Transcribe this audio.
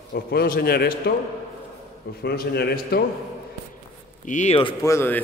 Os puedo enseñar esto, os puedo enseñar esto y os puedo decir.